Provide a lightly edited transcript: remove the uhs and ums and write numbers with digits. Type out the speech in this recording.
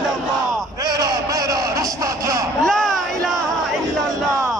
तेरा मेरा रिश्ता क्या? ला इलाहा इल्लल्लाह।